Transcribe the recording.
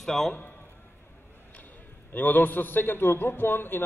Town. And he was also second to a Group 1 in